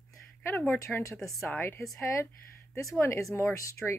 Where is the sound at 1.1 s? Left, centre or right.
Centre.